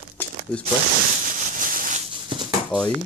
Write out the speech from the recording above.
Who's pressing? Oi.